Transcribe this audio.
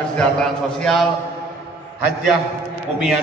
Kesejahteraan Sosial Hajah Umiyati.